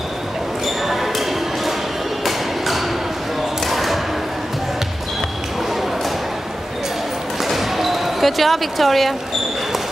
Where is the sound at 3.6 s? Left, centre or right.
Centre.